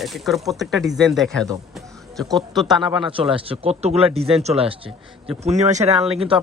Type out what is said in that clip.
এক এক করে প্রত্যেকটা ডিজাইন দেখা দাও যে কত তানাবানা চলে আসছে, কতগুলো ডিজাইন চলে আসছে। যে পূর্ণিমা শাড়ি আনলে কিন্তু।